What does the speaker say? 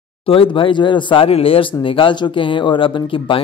तौहीद भाई जो है सारी लेयर्स निकाल चुके हैं और अब इनकी।